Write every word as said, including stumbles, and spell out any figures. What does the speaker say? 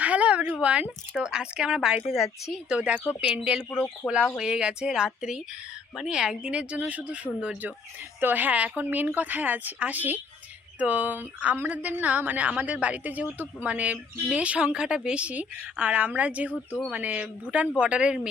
Hello everyone, তো আজকে আমরা বাড়িতে যাচ্ছি। তো দেখো প্যান্ডেল পুরো খোলা হয়ে গেছে রাত্রি, মানে একদিনের জন্য শুধু সৌন্দর্য। তো হ্যাঁ, এখন মেন কথায় আসি। তো আমাদের না মানে আমাদের বাড়িতে যেহেতু মানে মেয়ে সংখ্যাটা বেশি, আর আমরা যেহেতু মানে ভুটান বর্ডারের মেয়ে।